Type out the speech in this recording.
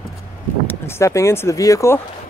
And stepping into the vehicle,